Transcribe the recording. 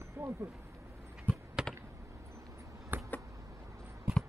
Son tur.